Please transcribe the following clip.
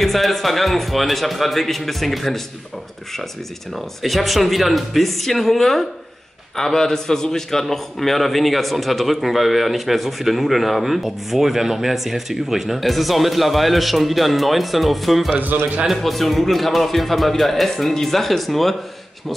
Die Zeit ist vergangen, Freunde. Ich habe gerade wirklich ein bisschen gepennt. Oh, du Scheiße, wie sehe ich denn aus? Ich habe schon wieder ein bisschen Hunger, aber das versuche ich gerade noch mehr oder weniger zu unterdrücken, weil wir ja nicht mehr so viele Nudeln haben. Obwohl, wir haben noch mehr als die Hälfte übrig, ne? Es ist auch mittlerweile schon wieder 19:05 Uhr, also so eine kleine Portion Nudeln kann man auf jeden Fall mal wieder essen. Die Sache ist nur, ich muss